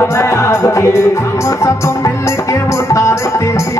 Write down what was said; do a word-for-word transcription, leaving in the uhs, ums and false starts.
मैं आपकी। हम सब मिल के उतारे तेरी।